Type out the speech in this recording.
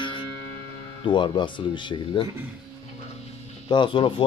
Duvarda asılı bir şekilde. Daha sonra.